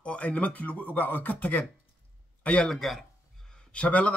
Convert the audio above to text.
Oo ay nimankii lagu ogaa oo ka tageen ayaa la gaaray Shabeellada.